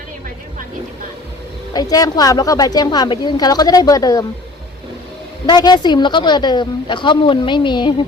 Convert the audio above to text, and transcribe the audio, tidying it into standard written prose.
ไปแจ้งความแล้วก็ใบแจ้งความไปยื่นค่ะแล้วก็จะได้เบอร์เดิม ได้แค่ซิมแล้วก็เบอร์เดิม แต่ข้อมูลไม่มี